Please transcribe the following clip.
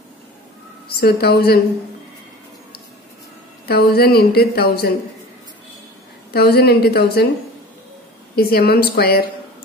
So 1000, 1000 into 1000, 1000 into 1000 is mm square.